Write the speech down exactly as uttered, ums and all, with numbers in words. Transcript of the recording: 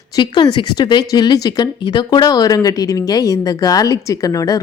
Chicken sixty five, chilli chicken இதை கூட ஓரங்கட்டிடுவீங்க இந்த கார்லிக் சிக்கனோட.